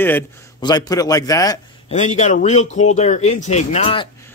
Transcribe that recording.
Did was I put it like that, and then you got a real cold air intake, not